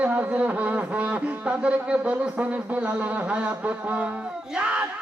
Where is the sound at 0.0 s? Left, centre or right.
Centre.